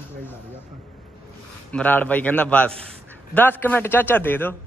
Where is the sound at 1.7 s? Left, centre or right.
Centre.